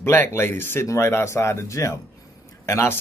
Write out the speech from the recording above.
Black lady sitting right outside the gym. And I